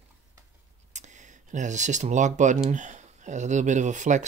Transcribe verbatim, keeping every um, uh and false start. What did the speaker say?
It has a system lock button, has a little bit of a flex.